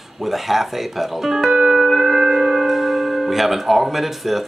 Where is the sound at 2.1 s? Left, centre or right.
Centre.